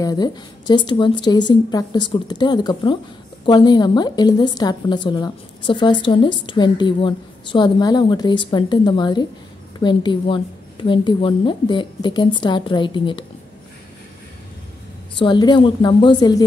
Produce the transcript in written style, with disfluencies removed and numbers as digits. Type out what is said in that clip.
Just once tracing practice கொடுத்துட்டு அதுக்கப்புறம் குழந்தைய நம்ம எழுத ஸ்டார்ட் பண்ண சொல்லலாம். So first one is 21. So அது மேலே அவங்க ட்ரேஸ் பண்ணிட்டு இந்த மாதிரி 21 21 they can start writing it. So already அவங்களுக்கு நம்பர்ஸ் எழுதி.